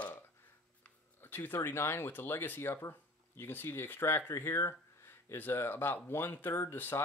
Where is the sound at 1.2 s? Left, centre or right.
Left.